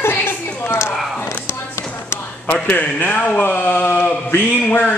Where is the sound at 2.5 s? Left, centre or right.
Left.